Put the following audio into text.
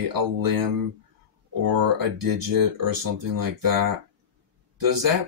A limb or a digit or something like that, does that